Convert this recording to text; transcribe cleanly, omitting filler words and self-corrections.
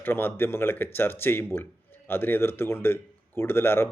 മാധ്യമങ്ങളൊക്കെ ചർച്ച ചെയ്യുമ്പോൾ അതിനെ എതിർത്തുകൊണ്ട് കൂടുതൽ അറബ്.